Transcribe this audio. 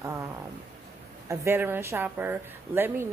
a veteran shopper? Let me